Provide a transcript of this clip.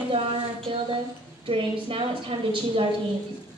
Are on our field of dreams. Now it's time to choose our teams.